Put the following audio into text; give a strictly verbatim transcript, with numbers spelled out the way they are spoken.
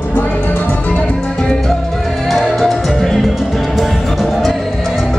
Baila mamita que te quiero ver. Que yo te quiero ver.